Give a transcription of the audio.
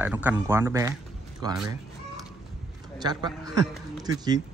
Nó cằn quá, nó bé, quả nó bé. Chát quá. Chưa chín.